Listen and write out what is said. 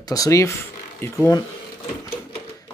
التصريف يكون.